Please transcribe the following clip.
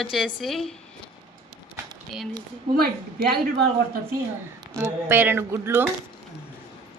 వచ్చేసి ఏంది? ప్యాకెట్లు బాగా కొడతారు. 32 గుడ్లు.